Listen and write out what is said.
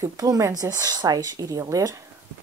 Que pelo menos esses 6 iria ler.